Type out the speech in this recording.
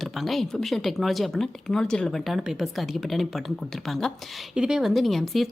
கொடுத்துருப்பாங்க. Information technology அப்படின்னா technology ரெலவெண்ட்டான பேப்பர்ஸ்க்கு அதிகப்படியான இம்பார்ட்டன்ட் கொடுத்துருப்பாங்க. இதுவே வந்து நீங்கள் எம்சிஏ.